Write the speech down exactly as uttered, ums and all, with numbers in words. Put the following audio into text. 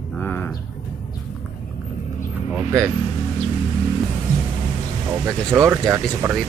Nah, oke. Oke guys lur, jadi seperti